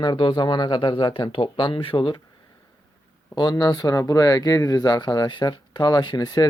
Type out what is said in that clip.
Da o zamana kadar zaten toplanmış olur. Ondan sonra buraya geliriz arkadaşlar. Talaşını